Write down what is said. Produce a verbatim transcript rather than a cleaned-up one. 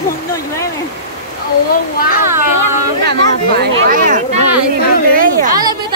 No llueve. Oh, wow. Vamos a Vaya.